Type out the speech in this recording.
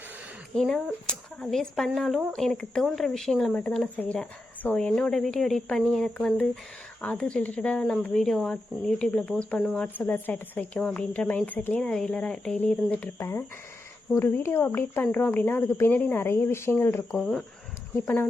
ஏன்னா வேஸ்ட் பண்ணாலும் எனக்கு தோன்ற விஷயங்களை மட்டும் தான் நான் செய்கிறேன். ஸோ என்னோடய வீடியோ எடிட் பண்ணி எனக்கு வந்து அது ரிலேட்டடாக நம்ம வீடியோ யூடியூப்பில் போஸ்ட் பண்ணுவோம், வாட்ஸ்அப்பில் ஸ்டேட்டஸ் வைக்கும் அப்படின்ற மைண்ட் செட்லேயே நான் ரெகுலராக டெய்லி இருந்துகிட்ருப்பேன். ஒரு வீடியோ அப்டேட் பண்ணுறோம் அப்படின்னா அதுக்கு பின்னாடி நிறைய விஷயங்கள் இருக்கும். இப்போ நான்.